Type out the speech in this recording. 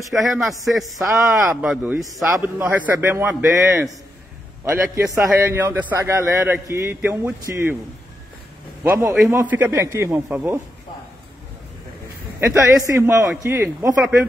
Que renascer sábado, e sábado nós recebemos uma benção. Olha aqui essa reunião dessa galera aqui, tem um motivo. Vamos, irmão, fica bem aqui, irmão, por favor. Então, esse irmão aqui, vamos falar para ele.